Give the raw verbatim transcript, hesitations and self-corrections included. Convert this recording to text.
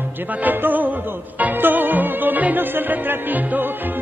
Llévate todo, todo menos el retratito.